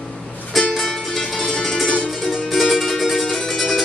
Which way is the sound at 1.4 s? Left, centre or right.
Centre.